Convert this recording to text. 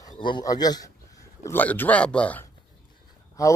I guess it was like a drive-by.